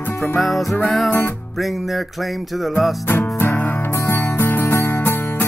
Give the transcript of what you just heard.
from miles around bring their claim to the lost and found.